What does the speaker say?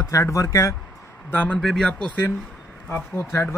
Thread work है, दामन पे भी आपको सेम आपको थ्रेड।